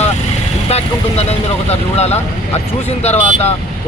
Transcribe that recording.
Impact ఉంటుందనేది మీరు ఒకసారి చూడాలా. అది చూసిన తర్వాత.